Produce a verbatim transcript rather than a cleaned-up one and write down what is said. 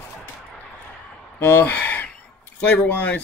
Uh, flavor-wise,